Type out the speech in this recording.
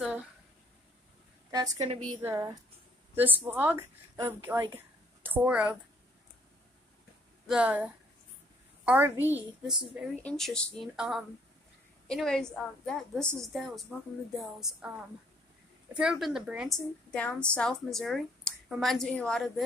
That's gonna be this vlog of like tour of the RV. This is very interesting. Anyways, this is Dells. Welcome to Dells. If you've ever been to Branson, down South Missouri, reminds me a lot of this.